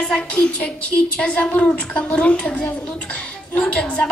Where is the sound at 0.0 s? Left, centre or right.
Left.